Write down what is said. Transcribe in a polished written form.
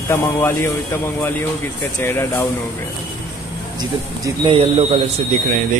इतना मंगवा लिया हूँ, इतना मंगवा लिया हूँ कि इसका चेहरा डाउन हो गया। जितने येलो कलर से दिख रहे हैं।